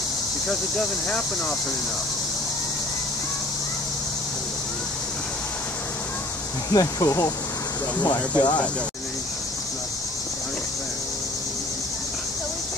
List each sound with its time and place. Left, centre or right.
0.5 s speech: centre
6.7 s speech: left
8.0 s speech: left